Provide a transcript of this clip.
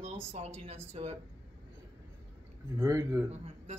A little saltiness to it. Very good. The